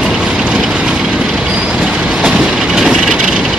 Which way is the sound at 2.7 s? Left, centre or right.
Centre.